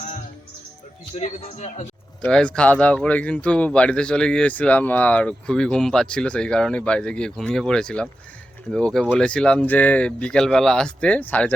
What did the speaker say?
তো গাইজ, খাওয়া দাওয়া করে কিন্তু বাড়িতে চলে গিয়েছিলাম, আর খুবই ঘুম পাচ্ছিল, সেই কারণেই বাড়িতে গিয়ে ঘুমিয়ে পড়েছিলাম। কিন্তু ওকে বলেছিলাম যে বিকেলবেলা আসতে, 4:30।